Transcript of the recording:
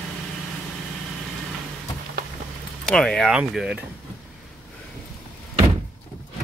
Oh yeah, I'm good.